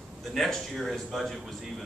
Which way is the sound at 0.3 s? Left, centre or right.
Centre.